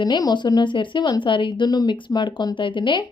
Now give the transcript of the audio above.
ಮೊಸರನ್ನ ಸೇರಿಸಿ ಒಂದು ಸಾರಿ ಇದನ್ನು ಮಿಕ್ಸ್ ಮಾಡ್ಕೊತಾ ಇದ್ದೀನಿ.